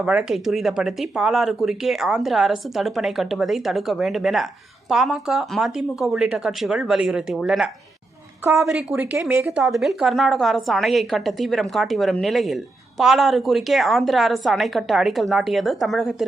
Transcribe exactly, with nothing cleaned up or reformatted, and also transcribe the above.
வழக்கை துரிதப்படுத்தி பாலாறு குறுக்கே ஆந்திர அரசு தடுப்பணை கட்டுவதை தடுக்க வேண்டும் என பாமக, மதிமுக உள்ளிட்ட கட்சிகள் வலியுறுத்தியுள்ளன. காவிரி குறுக்கே மேகதாதுவில் கர்நாடக அரசு அணையை கட்ட தீவிரம் காட்டி வரும் நிலையில் பாலாறு குறுக்கே ஆந்திர அரசு அணை கட்ட அடிக்கல் நாட்டியது தமிழகத்திற்கு.